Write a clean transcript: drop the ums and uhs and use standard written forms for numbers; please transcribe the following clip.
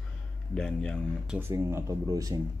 dan yang surfing atau browsing.